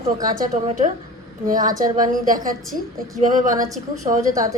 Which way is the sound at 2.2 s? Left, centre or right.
Right.